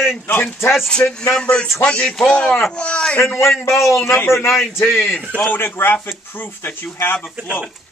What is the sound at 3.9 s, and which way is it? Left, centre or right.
A man's voice, left.